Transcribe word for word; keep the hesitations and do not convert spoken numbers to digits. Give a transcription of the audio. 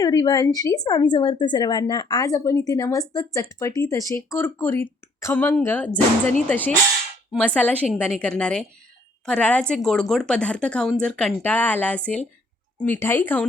Everyone, Shri Swami Samarth सर्वांना. आज आपण इथे ना मस्त चटपटीत असे कुरकुरीत खमंग झणझणीत असे मसाला शेंगदाणे करणार आहे. फराळाचे गोड गोड पदार्थ खाऊन जर कंटाळा आला असेल, मिठाई खाऊन.